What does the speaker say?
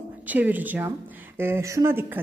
Çevireceğim. Şuna dikkat.